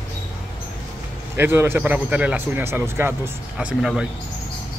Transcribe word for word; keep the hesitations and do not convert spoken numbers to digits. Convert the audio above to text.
Esto debe ser para cortarle las uñas a los gatos. Así, míralo ahí.